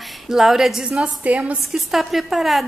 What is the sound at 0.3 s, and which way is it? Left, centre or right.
Speech, centre.